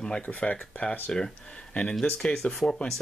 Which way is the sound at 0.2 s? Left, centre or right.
Left.